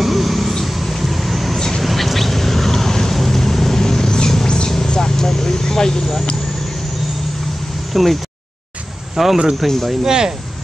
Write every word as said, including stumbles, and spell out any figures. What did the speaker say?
ចាក់ memory ថ្មីវិញបាទ ជុំអូមួយរយម្ភៃប្រាំបី ណែ។